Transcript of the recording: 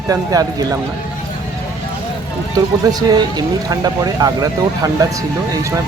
টানতে আর গেলাম না। উত্তরপ্রদেশে এমনি ঠান্ডা পড়ে, আগ্রাতেও ঠান্ডা ছিল এই সময়।